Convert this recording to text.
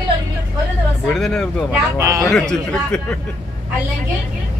ഒരു ദിവസം വീട് തന്നെ നിർത്തുക. അല്ലെങ്കിൽ.